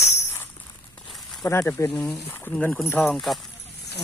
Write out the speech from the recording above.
ก็น่าจะเป็นคุณเงินคุณทองกับ